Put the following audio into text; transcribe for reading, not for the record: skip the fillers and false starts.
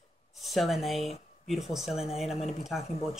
Selenite, beautiful selenite. I'm going to be talking about